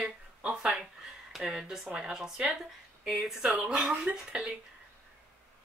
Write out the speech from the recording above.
Enfin, de son voyage en Suède. Et c'est ça, donc on est allé.